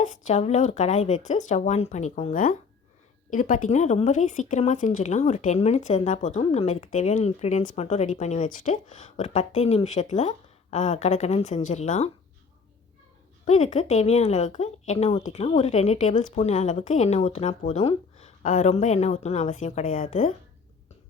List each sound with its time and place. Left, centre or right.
0.0 s speech: left
13.4 s a woman's voice: left